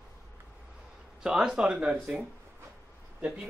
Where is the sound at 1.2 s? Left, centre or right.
Centre.